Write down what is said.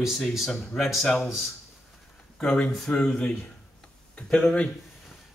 We see some red cells going through the capillary.